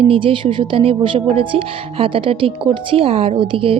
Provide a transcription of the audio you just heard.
নিজেই সুসুতা নিয়ে বসে পড়েছি, হাতাটা ঠিক করছি, আর ওদিকে।